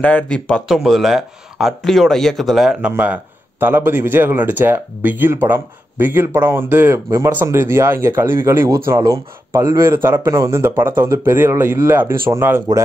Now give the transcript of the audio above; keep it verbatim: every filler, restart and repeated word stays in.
ரெண்டாயிரத்தி பத்தொம்போதில் அட்லியோட இயக்கத்தில் நம்ம தளபதி விஜய் அவர்கள் நடித்த பிகில் படம். பிகில் படம் வந்து விமர்சன ரீதியாக இங்கே கழுவி கழுவி ஊற்றினாலும் பல்வேறு தரப்பினர் வந்து இந்த படத்தை வந்து பெரிய அளவில் இல்லை அப்படின்னு சொன்னாலும் கூட.